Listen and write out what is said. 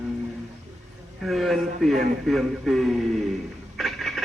เชิญเสี่ยงเซียมซี